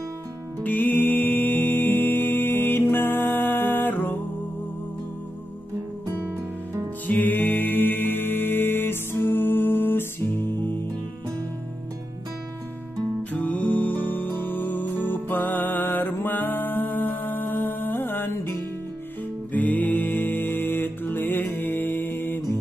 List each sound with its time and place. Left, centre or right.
0.7 s music: left
7.1 s music: left
13.3 s music: left